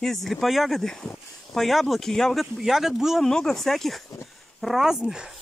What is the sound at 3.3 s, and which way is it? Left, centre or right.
Speech, centre.